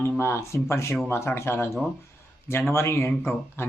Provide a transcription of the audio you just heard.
ನಿಮ್ಮ ಸಿಂಪಲ್ ಶಿವು ಮಾತಾಡ್ತಾ ಇರೋದು. ಜನವರಿ 8.